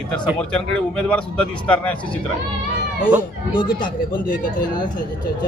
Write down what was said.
तर समोरच्यांकडे उमेदवार सुद्धा दिसणार नाही असे चित्र आहे. भाऊ, दोघे ठाकरे बंधू एकत्र येणार असल्याची चर्चा.